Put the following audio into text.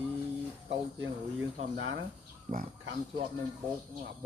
តូចជាងរុយយើងធម្មតាហ្នឹង បាទ ខំជាប់នឹងបោក។